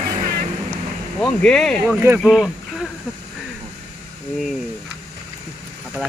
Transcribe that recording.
Oh nggih. Oh nggih, Bu. Ih. Apalagi.